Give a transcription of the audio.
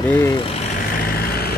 Ini.